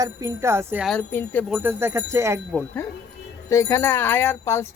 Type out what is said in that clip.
পিনটা আছে, IR পিনটে voltage দেখাচ্ছে 1 ভোল্ট। হ্যাঁ, তো এখানে আইআর পালস।